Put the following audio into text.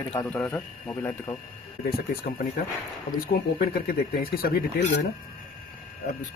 दिखा दो थोड़ा सा, मोबिलाइफ दिखाओ। देख सकते हैं इस कंपनी का। अब इसको हम ओपन करके देखते हैं, इसकी सभी डिटेल जो है ना। अब इसको।